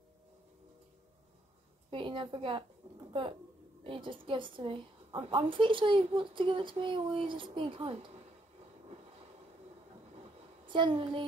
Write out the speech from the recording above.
But you never get, but he just gives to me. I'm pretty sure he wants to give it to me, or he's just being kind. Generally,